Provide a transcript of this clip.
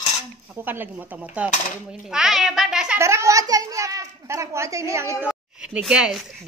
Aku kan lagi motong-motong, jadi mau ini. Ah, emang dasar. Ntar aku aja ini, ntar aku aja ini yang itu. Nih guys.